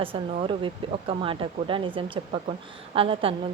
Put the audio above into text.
అసలు నోరు విప్పి ఒక్క మాట కూడా నిజం చెప్పకుండా అలా తన్నులు.